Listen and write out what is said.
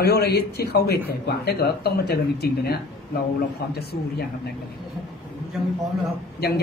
ริโอ เรอิสที่เขา weight ใหญ่กว่า ถ้าเกิดว่าต้องมาเจอกันจริงๆตัวเนี้ยเราพร้อมจะสู้หรือยังครับแน็กตอนนี้ ยังไม่พร้อมเลยครับ ยัง